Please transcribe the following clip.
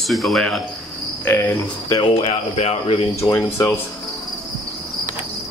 Super loud, and they're all out and about really enjoying themselves.